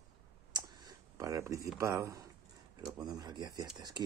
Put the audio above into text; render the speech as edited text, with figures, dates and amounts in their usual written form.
Para el principal lo ponemos aquí hacia esta esquina.